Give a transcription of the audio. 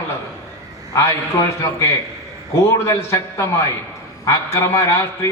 ആ ഇക്വേഷനൊക്കെ കൂടുതൽ ശക്തമായി അക്രമ രാഷ്ട്രീയ.